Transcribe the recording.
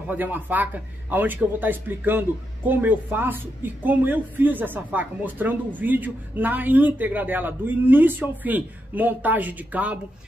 Fazer uma faca, aonde que eu vou estar explicando como eu faço e como eu fiz essa faca, mostrando o vídeo na íntegra dela, do início ao fim, montagem de cabo.